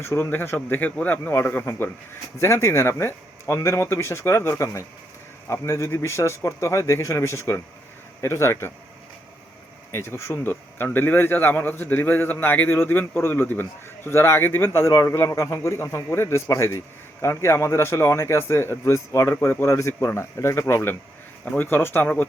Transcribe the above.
Showroom দেখেন, সব দেখে পরে আপনি অর্ডার কনফার্ম করেন। যেখান থেকে নেন আপনি অন্ধের মতো বিশ্বাস করার দরকার নাই। আপনি যদি বিশ্বাস করতে হয় দেখে শুনে বিশ্বাস করেন। এটা হচ্ছে আরেকটা, এই যে খুব সুন্দর। কারণ ডেলিভারি চার্জ, আমার কথা হচ্ছে ডেলিভারি চার্জ আপনি আগে দিলেও দিবেন, পরে দিলেও দিবেন। তো যারা আগে দিবেন তাদের অর্ডারগুলো আমরা কনফার্ম করি, কনফার্ম করে ড্রেস পাঠিয়ে দিই। কারণ কি আমাদের আসলে অনেকে আছে ড্রেস অর্ডার করে পরে রিসিভ করে না, এটা একটা প্রবলেম। কারণ ওই খরচটা আমরা।